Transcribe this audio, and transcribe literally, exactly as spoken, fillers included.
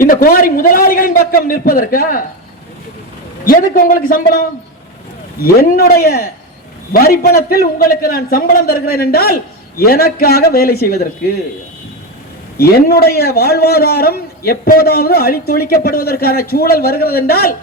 இந்த குவாரி முதலாளிகளின் பக்கம் நிற்பதற்கா? எதுக்கு உங்களுக்கு சம்பளம்? என்னுடைய வரிப்பணத்தில் உங்களுக்கு நான் சம்பளம் தருகிறேன் என்றால் எனக்காக வேலை செய்வதற்கு. என்னுடைய வாழ்வாதாரம் எப்போதாவது அழித்தொழிக்கப்படுவதற்கான சூழல் வருகிறது என்றால்.